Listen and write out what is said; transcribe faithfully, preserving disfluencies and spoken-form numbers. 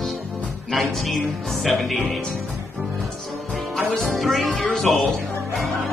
nineteen seventy-eight. I was three years old.